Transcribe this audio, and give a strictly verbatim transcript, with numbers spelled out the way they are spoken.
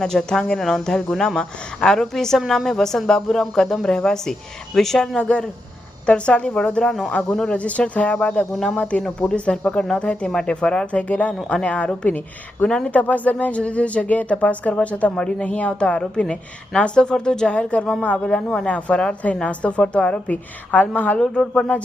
જથ્થા અંગેના નોંધાયેલ ગુનામાં આરોપી ઇસમ નામે વસંત બાબુરામ કદમ, રહેવાસી વિશાલનગર, તરસાલી, વડોદરાનો આ ગુનો રજીસ્ટર થયા બાદ આ ગુનામાં તેનો પોલીસ ધરપકડ ન થાય તે માટે ફરાર થઈ ગયેલાનું અને આ આરોપીની ગુનાની તપાસ દરમિયાન જુદી જુદી જગ્યાએ તપાસ કરવા છતાં મળી નહીં આવતા આરોપીને નાસ્તો ફરતો જાહેર કરવામાં આવેલાનું અને આ ફરાર થઈ નાસ્તો ફરતો આરોપી હાલમાં હાલોલ રોડ પરના.